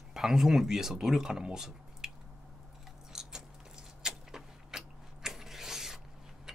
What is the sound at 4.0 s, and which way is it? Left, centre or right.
Mechanisms, centre.